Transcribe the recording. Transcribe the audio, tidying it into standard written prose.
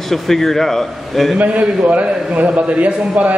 She'll figure it out. Yo me imagino que ahora, como las baterías son para